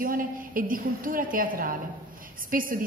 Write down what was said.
E di cultura teatrale, spesso di.